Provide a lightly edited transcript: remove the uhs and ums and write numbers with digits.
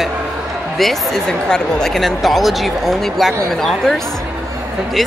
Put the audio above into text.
This is incredible, like an anthology of only Black women authors from